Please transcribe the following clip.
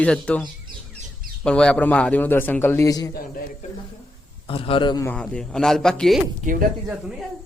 તો પણ ભાઈ, આપણે મહાદેવનું દર્શન કરી લઈએ છીએ. હર હર મહાદેવ. અને આજ પાકી કેવડાથી જતું નહીં યાર.